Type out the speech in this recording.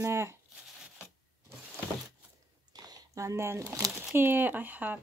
There. And then in here I have